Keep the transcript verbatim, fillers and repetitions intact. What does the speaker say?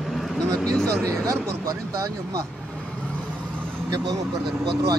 No me pienso arriesgar por cuarenta años más. ¿Qué podemos perder? Cuatro años.